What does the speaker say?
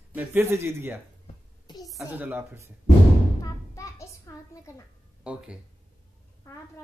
मैं फिर से जीत गया। अच्छा चलो आप फिर से। पापा इस हाथ में करना। ओके। आप।